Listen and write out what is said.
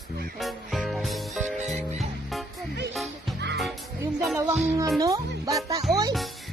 Yung dalawang ano, bata, oy.